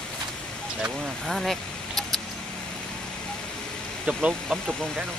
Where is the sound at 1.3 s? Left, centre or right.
Centre.